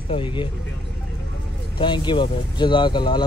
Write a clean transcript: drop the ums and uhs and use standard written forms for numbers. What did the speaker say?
ہوئی گئے۔ تھینک یو بابا، جزاک اللہ۔